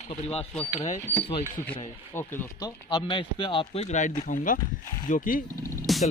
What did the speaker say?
आपका परिवार स्वस्थ रहे, सुखी रहे। ओके दोस्तों, अब मैं इस पर आपको एक राइड दिखाऊंगा जो कि चल।